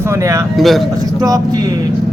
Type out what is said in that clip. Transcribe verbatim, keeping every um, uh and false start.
सोन्या बर. अशी टॉपची.